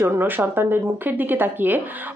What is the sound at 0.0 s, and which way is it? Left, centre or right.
A woman's voice, right.